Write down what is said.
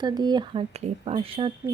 দিয়ে হাঁটলে 5-7।